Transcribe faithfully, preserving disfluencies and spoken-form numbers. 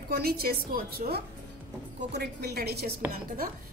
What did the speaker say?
కొని చేసుకోవచ్చు. Coconut milk ready చేసుకున్నాను కదా.